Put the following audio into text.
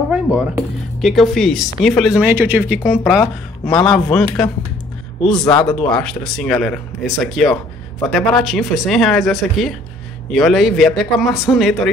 Vai embora. O que que eu fiz? Infelizmente eu tive que comprar uma alavanca usada do Astra, assim, galera. Esse aqui, ó, foi até baratinho, foi R$ 100 essa aqui. E olha aí, veio até com a maçaneta.